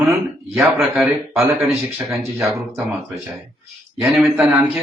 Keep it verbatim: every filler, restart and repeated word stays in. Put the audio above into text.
म्हणून या प्रकारे पालक आणि शिक्षकांची जागरूकता महत्वाची आहे. या निमित्ताने आणखी.